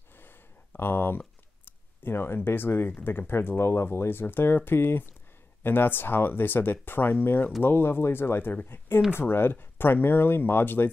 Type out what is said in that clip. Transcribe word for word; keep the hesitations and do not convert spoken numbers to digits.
Um, you know, and basically they, they compared the low-level laser therapy, and that's how they said that primary low-level laser light therapy, infrared, primarily modulates